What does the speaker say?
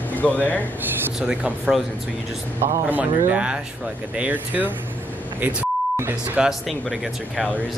You go there, so they come frozen. So you just put them on your dash for like a day or two. It's disgusting, but it gets your calories.